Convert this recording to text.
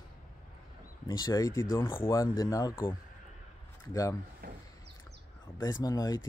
מי שהייתי דון חואן דה נרקו, גם. הרבה זמן לא הייתי.